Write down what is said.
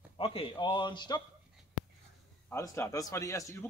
Okay, und stopp. Alles klar, das war die erste Übung.